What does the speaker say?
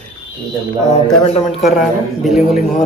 Payment वेमेंट कर रहा है, बिलिंग विलिंग हो।